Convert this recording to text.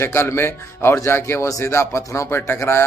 शक्ल में और जाके वो सीधा पत्थरों पर टकराया।